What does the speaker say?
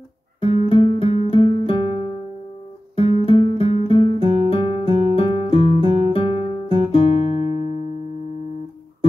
(no speech)